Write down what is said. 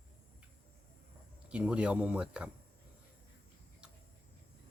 กินผู้เดียวบ่หมดครับ